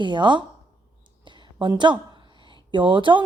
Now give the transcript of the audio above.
먼저 여정.